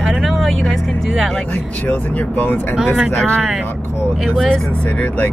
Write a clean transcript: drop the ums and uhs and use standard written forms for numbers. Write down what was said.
I don't know how you guys can do that. It like chills in your bones, and this is actually not cold. This is considered like